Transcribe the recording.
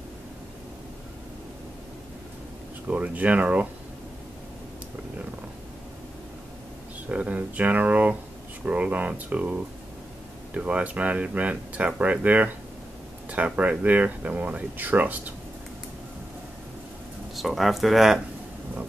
Let's go to general. Settings, general, scroll down to device management, tap right there, tap right there, then we want to hit trust. So after that, I'll